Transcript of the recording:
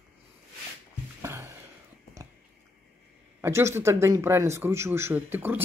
А чё ж ты тогда неправильно скручиваешь ее? Ты крути.